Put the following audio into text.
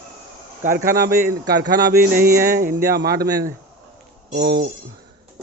कारखाना भी नहीं है इंडिया मार्ट में वो।